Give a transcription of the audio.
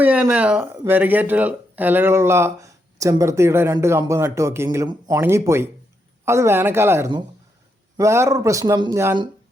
ഞാൻ വെരിഗേറ്റഡ് ഇലകളുള്ള ചെമ്പരത്തിയുടെ 2 കമ്പ് നട്ടു നോക്കിയെങ്കിലും ഉണങ്ങിപ്പോയി. അത് വേനൽക്കാലമായിരുന്നു. വേറൊരു പ്രശ്നം, ഞാൻ